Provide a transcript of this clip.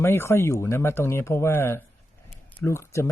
ไม่ค่อยอยู่นะมาตรงนี้เพราะว่า ลูกจะ